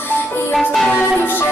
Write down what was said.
I odpaliwszy.